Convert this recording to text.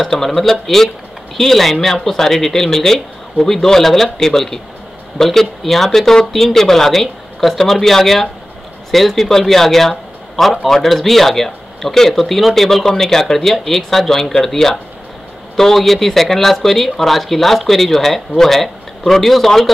Customer, मतलब एक ही line में आपको सारी डिटेल मिल गई, वो भी दो अलग अलग टेबल की। बल्कि यहाँ पे तो तीन टेबल आ गई, कस्टमर भी आ गया, सेल्स पीपल भी आ गया और ऑर्डर्स भी आ गया। ओके, तो तीनों टेबल को हमने क्या कर दिया, एक साथ ज्वाइन कर दिया। तो ये थी second last query. और आज की लास्ट क्वेरी जो है वो है प्रोड्यूस ऑल।